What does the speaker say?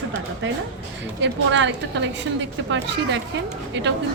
টাকা, তাই না? এরপরে আরেকটা কালেকশন দেখতে পাচ্ছি, দেখেন এটাও কিন্তু।